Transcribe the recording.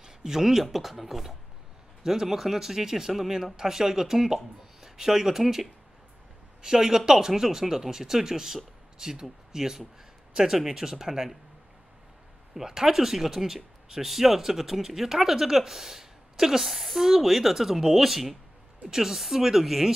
永远不可能沟通。人怎么可能直接见神的面呢？他需要一个中保，需要一个中介，需要一个道成肉身的东西，这就是基督耶稣，在这里面就是判断力，对吧？他就是一个中介，是需要这个中介，就是他的这个思维的这种模型，就是思维的原。